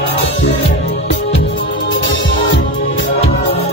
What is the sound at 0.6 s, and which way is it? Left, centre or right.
Music, left.